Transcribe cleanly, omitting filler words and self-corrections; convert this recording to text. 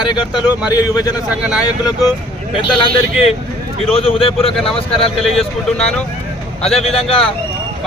కార్యకర్తలు మరియు యువజన సంఘ నాయకులకు, పెద్దలందరికీ ఈరోజు ఉదయపూర్వక నమస్కారాలు తెలియజేసుకుంటున్నాను. అదేవిధంగా.